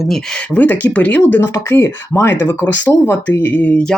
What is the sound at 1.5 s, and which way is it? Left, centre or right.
Speech, left.